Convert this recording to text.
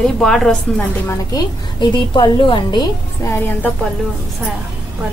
Border వస్తుందండి మనకి. ఇది పళ్ళు అండి, శారీ అంతా పళ్ళు.